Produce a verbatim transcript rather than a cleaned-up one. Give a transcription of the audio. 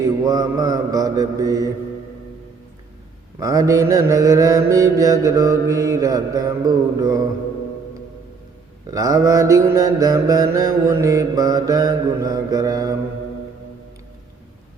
ဝါမပါတပေမာတိနနဂရမိဗျကရောကိရတံဗုဒ္ဓောလာဘတိကုဏတံပနဝဏိပါဒံကုဏကရံ။